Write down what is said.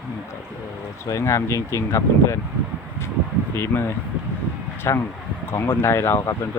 โอ้สวยงามจริง ๆ ครับเพื่อนๆฝีมือ ช่างของคนไทยเราครับเพื่อนๆ